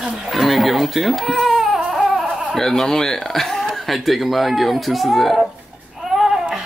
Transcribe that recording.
Let me give them to you. Guys, normally I take them out and give them to Suzette.